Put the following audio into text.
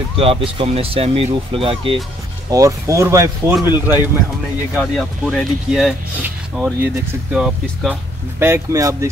सकते हो आप इसको हमने सेमी रूफ लगा के और 4x4 wheel drive में हमने ये गाड़ी आपको रेडी किया है। और ये देख सकते हो आप इसका बैक में आप देख।